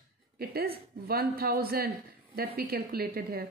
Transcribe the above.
It is 1000 that we calculated here.